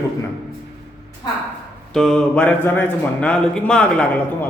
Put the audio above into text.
फुटणार. हा. तर बऱ्याच जणांचं म्हणणं आलं की माग लागला तुम्हाला.